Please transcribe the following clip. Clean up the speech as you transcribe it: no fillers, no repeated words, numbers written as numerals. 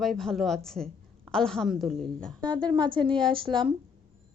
সবাই ভালো আছে, আলহামদুলিল্লাহ। তাদের মাঝে নিয়ে আসলাম।